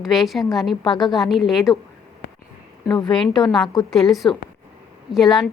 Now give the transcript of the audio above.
ద్వేషం కానీ పగ కానీ లేదు. నువ్వేంటో నాకు తెలుసు. ఎలాంటి.